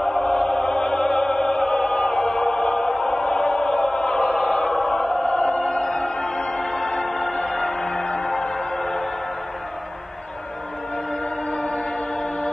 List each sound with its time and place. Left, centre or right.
0.0 s opera: centre
2.1 s music: centre
2.6 s choir: left
7.1 s music: centre
11.5 s music: left